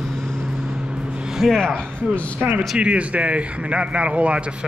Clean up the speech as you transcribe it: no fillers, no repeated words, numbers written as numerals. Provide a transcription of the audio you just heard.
Yeah, it was kind of a tedious day. I mean, not a whole lot to film.